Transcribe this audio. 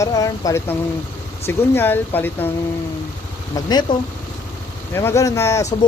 Arm, palit ng sigunyal, palit ng magneto. May mga ganun na subukan.